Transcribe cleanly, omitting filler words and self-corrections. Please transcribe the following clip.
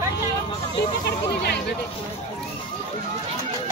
पकड़ के ले जाएंगे।